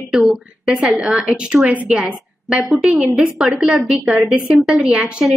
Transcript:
To the H2S gas. By putting in this particular beaker, this simple reaction.